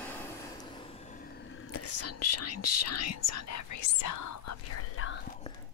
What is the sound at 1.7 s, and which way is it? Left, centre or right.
Speech, left.